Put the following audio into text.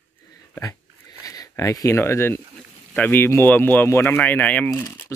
Đây. Đấy, khi nó tại vì mùa năm nay là em.